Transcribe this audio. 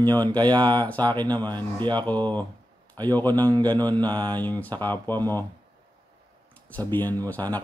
Yon. Kaya sa akin naman, di ako, ayoko nang ganun na yung sa kapwa mo, sabihan mo sana.